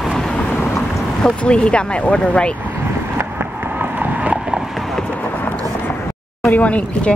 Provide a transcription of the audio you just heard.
Hopefully he got my order right. What do you want to eat, PJ?